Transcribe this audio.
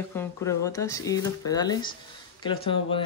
Con el cubrebotas y los pedales, que los tengo que poner.